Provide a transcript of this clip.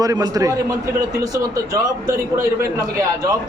ಉಸ್ತುವಾರಿ ಮಂತ್ರಿಗಳು ತಿಳಿಸುವಂತ ಜವಾಬ್ದಾರಿ ಕೂಡ ಇರಬೇಕು ನಮಗೆ. ಆ ಜವಾಬ್ದಾರಿ.